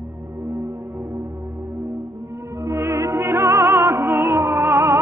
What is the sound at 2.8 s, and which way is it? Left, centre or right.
Music, right.